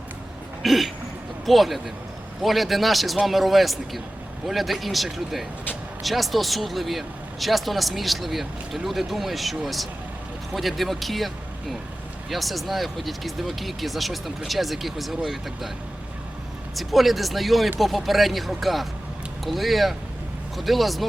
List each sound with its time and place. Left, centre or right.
0.6 s throat clearing: centre
1.5 s a man's voice: centre
12.3 s a man's voice: centre
16.7 s a man's voice: centre